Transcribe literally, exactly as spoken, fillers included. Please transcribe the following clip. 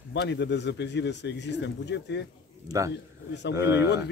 Banii de dezăpezire să existe în buget, e Da. Samuel Ion.